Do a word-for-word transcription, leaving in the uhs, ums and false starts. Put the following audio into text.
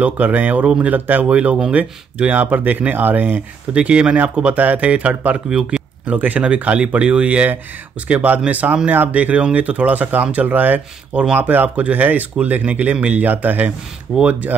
लोग कर रहे हैं और वो मुझे लगता है वही लोग होंगे जो यहाँ पर देखने आ रहे हैं। तो देखिए मैंने आपको बताया था ये third park view की लोकेशन अभी खाली पड़ी हुई है। उसके बाद में सामने आप देख रहे होंगे तो थोड़ा सा काम चल रहा है और वहाँ पे आपको जो है स्कूल देखने के लिए मिल जाता है। वो।